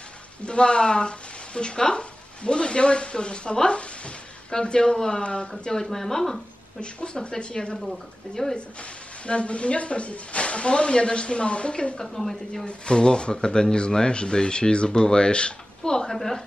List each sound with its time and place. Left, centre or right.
0.4 s a woman's voice: left
4.5 s speech: left
5.2 s speech: left
5.9 s speech: centre
7.2 s speech: left
8.4 s speech: centre
9.2 s speech: left
12.0 s speech: centre
12.6 s speech: left
15.8 s a sound: left